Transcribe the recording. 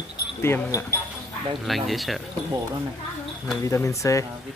Tiêm ạ. Lành dễ sợ. Thuốc bổ đó này. Này vitamin C.